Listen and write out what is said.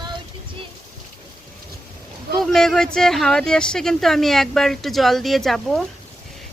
খুব মেঘ হয়েছে, হাওয়া দিয়ে আসছে, কিন্তু আমি একবার একটু জল দিয়ে যাব।